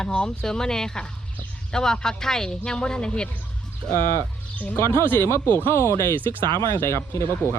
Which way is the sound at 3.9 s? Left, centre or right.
Left.